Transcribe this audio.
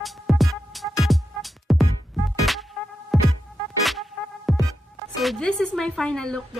So this is my final look,